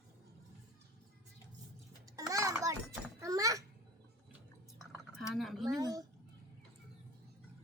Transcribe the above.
อาม่าบอลอาม่า พาน้ำกินอยู่